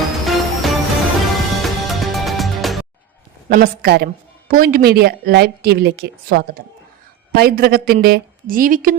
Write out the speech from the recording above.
നമസ്കാരം, point media live ടിവിയിലേക്ക് സ്വാഗതം. പൈതൃകത്തിന്റെ ജീവിക്കുന്ന.